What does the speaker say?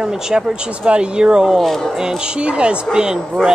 German Shepherd. She's about a year old, and she has been bred.